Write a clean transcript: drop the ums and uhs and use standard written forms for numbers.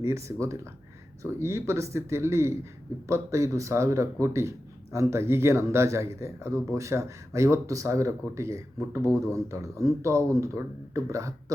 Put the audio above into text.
ನೀರು ಸಿಗೋದಿಲ್ಲ. ಸೊ ಈ ಪರಿಸ್ಥಿತಿಯಲ್ಲಿ 25,000 ಕೋಟಿ ಅಂತ ಈಗೇನು ಅಂದಾಜಾಗಿದೆ, ಅದು ಬಹುಶಃ 50,000 ಕೋಟಿಗೆ ಮುಟ್ಟಬಹುದು ಅಂತ ಹೇಳೋದು. ಅಂಥ ಒಂದು ದೊಡ್ಡ ಬೃಹತ್.